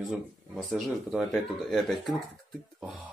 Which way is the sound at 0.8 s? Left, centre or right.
Centre.